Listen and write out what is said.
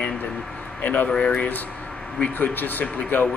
And other areas. We could just simply go.